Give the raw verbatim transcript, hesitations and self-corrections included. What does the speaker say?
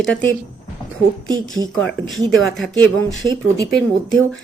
যেটাতে ভর্তি ঘি ঘি দেওয়া থাকে এবং সেই প্রদীপের মধ্যেও।